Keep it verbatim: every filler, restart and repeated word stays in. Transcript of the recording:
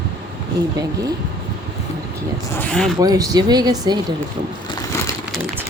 এই ব্যাগে আর কি আছে? আমার বয়স যে হয়ে গেছে এটার প্রমাণ। এই যে।